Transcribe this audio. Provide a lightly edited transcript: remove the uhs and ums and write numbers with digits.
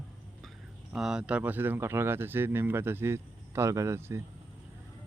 আর তার পাশে দেখুন কাঁঠাল গাছ আছে, নিম গাছ আছে, তাল গাছ আছে।